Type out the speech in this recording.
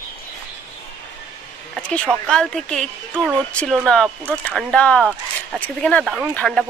আজকে সকাল থেকে একটু রোদ ছিল না, পুরো ঠান্ডা। আজকে থেকে না দারুণ ঠান্ডা।